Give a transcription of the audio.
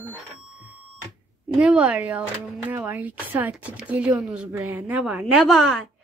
Ne var yavrum, ne var? 2 saattir geliyorsunuz buraya. Ne var, ne var?